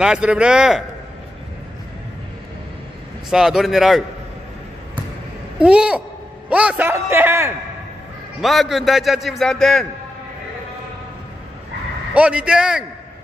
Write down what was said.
ナイスドリブル。さあどれ狙う。おお、お3点。マー君大ちゃんチーム3点。お2点。